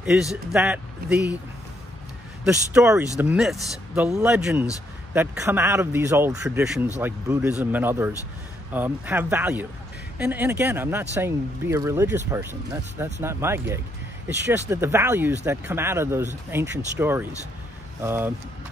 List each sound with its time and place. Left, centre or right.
0.0 s speech: centre
1.0 s speech: right
2.4 s speech: centre